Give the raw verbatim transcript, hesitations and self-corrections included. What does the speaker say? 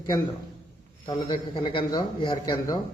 কেন্দ্র। তাহলে দেখো, এখানে কেন্দ্র, ইহার কেন্দ্র।